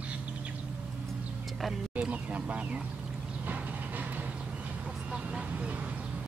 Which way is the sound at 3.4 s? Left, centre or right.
Right.